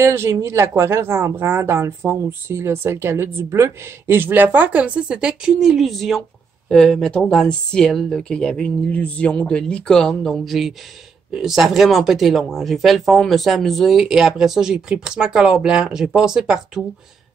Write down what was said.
J'ai mis de l'aquarelle Rembrandt dans le fond aussi, là, celle qu'elle a du bleu. Et je voulais faire comme si c'était qu'une illusion. Mettons dans le ciel, qu'il y avait une illusion de licorne. Donc ça a vraiment pas été long. Hein. J'ai fait le fond, me suis amusée. Et après ça, j'ai pris Prismacolor blanc. J'ai passé partout.